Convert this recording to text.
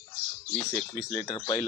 20-21 litre पहिलं.